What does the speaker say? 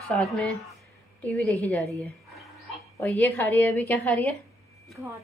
साथ में टीवी देखी जा रही है। और ये खा रही है अभी, क्या खा रही है?